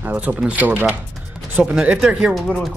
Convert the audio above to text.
All right, let's open this door, bro. Let's open the. If they're here, we're literally.